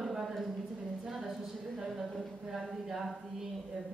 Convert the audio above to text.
Riguarda l'edilizia veneziana, adesso il segretario è andato a recuperare dei dati.